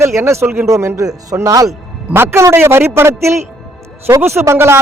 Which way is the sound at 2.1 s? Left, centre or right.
Right.